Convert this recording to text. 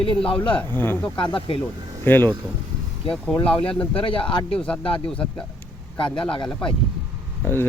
लावलं की मग तो कांदा फेल होतो. फेल होतो. किंवा खोड लावल्यानंतर या 8 दिवसात, 10 दिवसात कांदा लागायला पाहिजे.